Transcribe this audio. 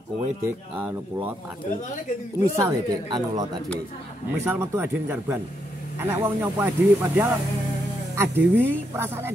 Kowe, Dik, anu kulot aku. Misal ya, Dik, anu lot ade. Misal metu ade Carban. Enek wong nyopo adewe, padahal adewe perasaane.